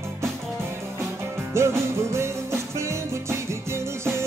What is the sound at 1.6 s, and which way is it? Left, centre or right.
Music, right.